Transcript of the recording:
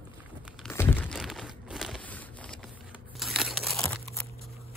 (no speech)